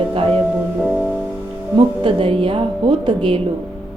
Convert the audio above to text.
काय बोलू. मुक्त दर्या होत गेलो.